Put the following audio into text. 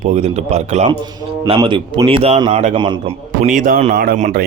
போகுது என்று பார்க்கலாம். நமது புனிதா நாடக மன்றம். புனிதா நாடக மன்றம்.